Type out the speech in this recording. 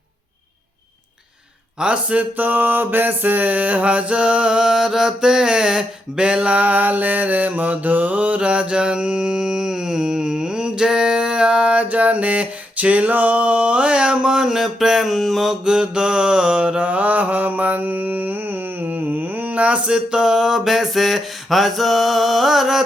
আসতো ভেসে হজরতে বেলালের মধুর আজান, যে আজানে ছিল এমন প্রেম মুগ্ধ রহমান। আসতো ভেসে হজরত।